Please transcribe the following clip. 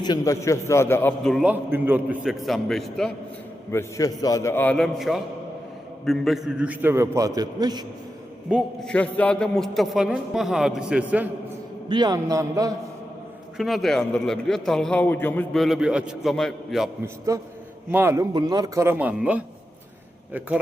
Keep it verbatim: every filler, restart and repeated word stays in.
Yaşında Şehzade Abdullah bin dört yüz seksen beşte ve Şehzade Alemşah bin beş yüz üçte vefat etmiş. Bu Şehzade Mustafa'nın hadisesi bir yandan da şuna dayandırılabiliyor. Talha hocamız böyle bir açıklama yapmıştı. Malum bunlar Karamanlı. E,